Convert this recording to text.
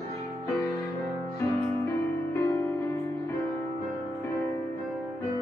(no speech)